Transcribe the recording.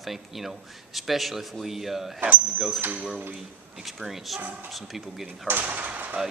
Think, you know, especially if we happen to go through where we experience some people getting hurt.